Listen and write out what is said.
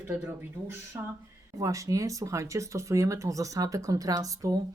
Wtedy robi dłuższa. Właśnie, słuchajcie, stosujemy tą zasadę kontrastu.